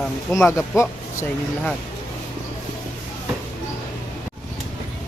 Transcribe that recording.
Umaga po sa inyong lahat.